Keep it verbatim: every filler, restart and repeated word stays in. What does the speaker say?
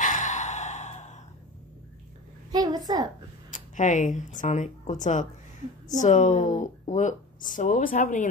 Hey, what's up? Hey, Sonic, what's up? So, what? So what was happening in